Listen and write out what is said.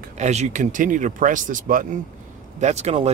As you continue to press this button, that's going to let